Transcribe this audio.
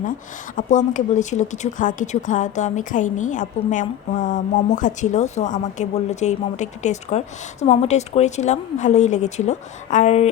না। আপু আমাকে বলেছিল কিছু খা কিছু খা, তো আমি খাইনি। আপু মোমো খাচ্ছিল, সো আমাকে বললো যে এই মোমোটা একটু টেস্ট কর। তো মোমো টেস্ট করেছিলাম, ভালোই লেগেছিলো। আর।